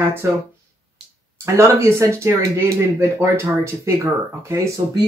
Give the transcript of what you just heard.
So a lot of you Sagittarian dealing with authority figure, okay? So be